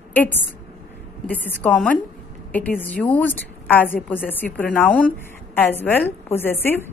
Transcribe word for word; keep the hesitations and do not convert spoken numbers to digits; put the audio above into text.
Its. This is common. It is used as a possessive pronoun as well possessive.